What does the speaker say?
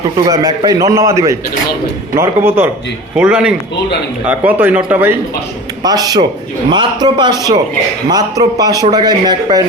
টুকটুকা magpie নর নামাদি ভাই? এটা নর ভাই। নর কবুতর। জি। Full running? Full running ভাই। কত এই নটটা ভাই? 500। 500, মাত্র 500, মাত্র 500 টাকায় ম্যাকপাই।